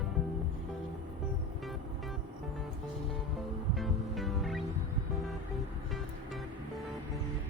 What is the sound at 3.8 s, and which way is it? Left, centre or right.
Music, centre.